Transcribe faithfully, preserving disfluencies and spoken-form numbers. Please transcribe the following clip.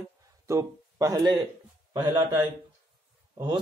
तो पहले पहला टाइप हो।